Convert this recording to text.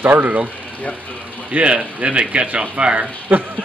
Started them. Yep. Yeah, then they catch on fire.